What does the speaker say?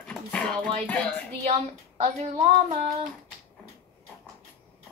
You saw what I did to the other llama.